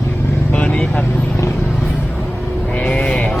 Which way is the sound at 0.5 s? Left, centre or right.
Left.